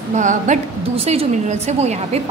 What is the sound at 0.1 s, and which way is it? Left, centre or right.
A woman's voice, right.